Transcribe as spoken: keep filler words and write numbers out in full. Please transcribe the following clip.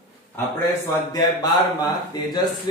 આપણે સ્વાધ્યાય બાર માં તેજસ્વી.